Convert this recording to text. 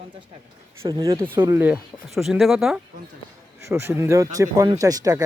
শশিন্দে হচ্ছে 40। শশিন্দে কত? শশিন্দে হচ্ছে 50 টাকা।